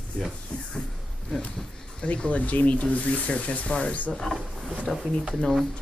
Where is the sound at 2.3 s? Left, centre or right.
Left.